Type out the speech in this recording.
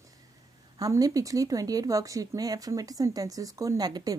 हमने पिछली 28 वर्कशीट में अफर्मेटिव सेंटेंसेस को नेगेटिव।